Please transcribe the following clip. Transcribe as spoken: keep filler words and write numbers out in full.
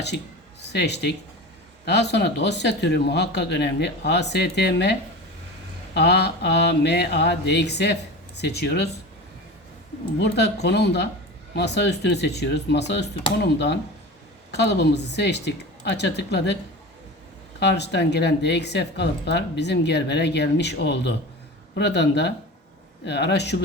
Açık seçtik. Daha sonra dosya türü muhakkak önemli. A S T M A A M A D X F seçiyoruz. Burada konumda masa üstünü seçiyoruz. Masaüstü konumdan kalıbımızı seçtik. Aç'a tıkladık. Karşıdan gelen D X F kalıplar bizim Gerber'e gelmiş oldu. Buradan da e, araç çubuğu.